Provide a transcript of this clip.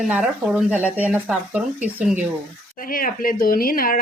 नारळ फोडून झाला तर यांना साफ करून किसून घेऊ. तर हे आपले दोन्ही नारळ.